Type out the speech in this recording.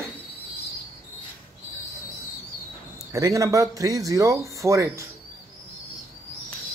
Ring number 3048।